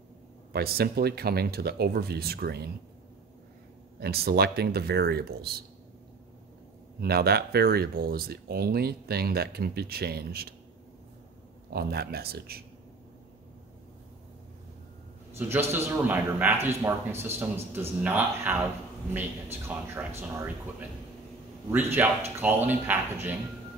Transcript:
By simply coming to the overview screen and selecting the variables. Now that variable is the only thing that can be changed on that message. So just as a reminder, Matthews Marking Systems does not have maintenance contracts on our equipment. Reach out to Colony Packaging.